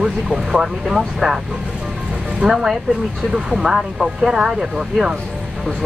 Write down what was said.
Use conforme demonstrado. Não é permitido fumar em qualquer área do avião. Os